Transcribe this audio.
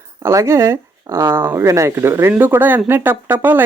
అలాగే వినాయకుడు రెండు కూడా వెంటనే టప్ టప.